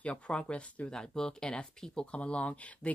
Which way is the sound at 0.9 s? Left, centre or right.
Centre.